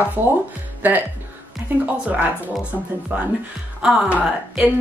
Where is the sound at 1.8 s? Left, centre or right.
Right.